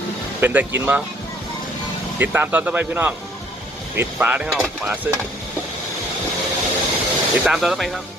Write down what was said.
เป็นแต่กินมา ติดตามตอนต่อไปพี่น้อง ปิดฝาได้เฮาฝาซึ่ง ติดตามตอนต่อไปครับ